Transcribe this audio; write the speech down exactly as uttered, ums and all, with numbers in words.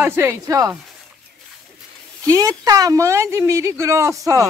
Ó, gente, ó. Que tamanho de milho grosso, ó.